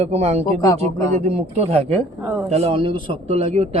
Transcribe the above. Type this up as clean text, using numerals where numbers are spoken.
এরকম আংটি দিয়ে চিপলে যদি মুক্ত থাকে তাহলে অনেক শক্ত লাগে।